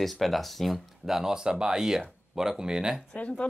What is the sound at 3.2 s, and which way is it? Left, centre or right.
Speech, left.